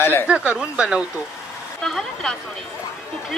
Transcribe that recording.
शुद्ध करून बनवतो. स्वतःला त्रास होणे. कुठलं?